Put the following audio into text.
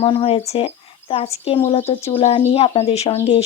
হয়েছে। তো আজকে মূলত চুলা নিয়ে আপনাদের সঙ্গে।